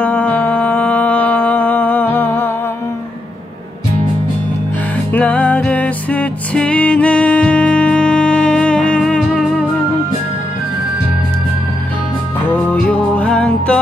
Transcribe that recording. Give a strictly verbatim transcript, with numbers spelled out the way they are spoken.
나를 스치는 고요한.